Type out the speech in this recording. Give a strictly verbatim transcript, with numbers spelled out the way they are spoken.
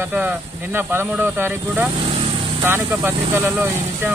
గత నిన్న పదమూడవ తారీఖు కూడా స్థానిక పత్రికలలో ఈ విషయం.